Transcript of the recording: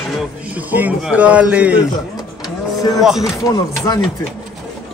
Хинкали. Все на телефонах заняты.